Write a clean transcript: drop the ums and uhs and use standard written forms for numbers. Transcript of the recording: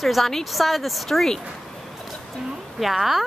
On each side of the street. Yeah?